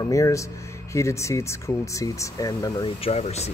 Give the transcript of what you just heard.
Mirrors, heated seats, cooled seats, and memory driver's seat.